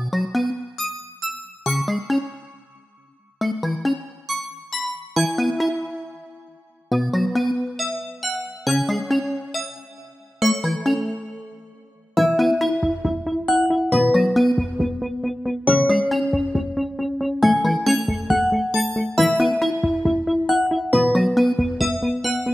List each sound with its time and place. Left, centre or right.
0.0 s music: centre
3.3 s music: centre
6.9 s music: centre
9.2 s music: centre
10.4 s music: centre
12.2 s music: centre